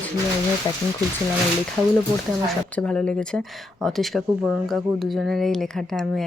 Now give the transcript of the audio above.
এইভাবে প্যাকিং খুলছিল। আমার লেখাগুলো পড়তে আমার সবচেয়ে ভালো লেগেছে। অতীশ কাকু, বরুণ কাকু দুজনের এই লেখাটা আমি।